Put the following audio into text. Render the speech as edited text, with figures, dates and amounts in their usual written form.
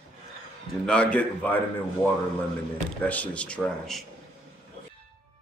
Do not get vitamin water lemonade. That shit is trash.